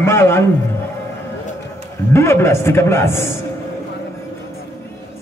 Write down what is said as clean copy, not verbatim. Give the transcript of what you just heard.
Malang 12-13.